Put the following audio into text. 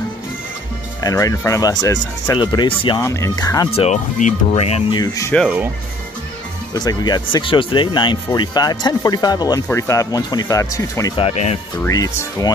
And right in front of us is Celebración Encanto, the brand new show. Looks like we got 6 shows today, 9:45, 10:45, 11:45, 1:25, 2:25, and 3:25.